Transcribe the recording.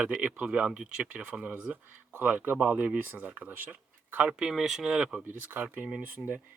Apple ve Android cep telefonlarınızı kolaylıkla bağlayabilirsiniz arkadaşlar. CarPlay menüsünde neler yapabiliriz? CarPlay menüsünde